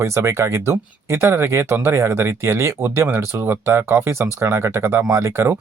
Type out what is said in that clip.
ವಹಿಸಬೇಕಾಗಿದ್ದು, ಇತರರಿಗೆ ತೊಂದರೆಯಾಗದ ರೀತಿಯಲ್ಲಿ ಉದ್ಯಮ ನಡೆಸುವತ್ತ ಕಾಫಿ ಸಂಸ್ಕರಣಾ ಘಟಕದ ಮಾಲೀಕರು.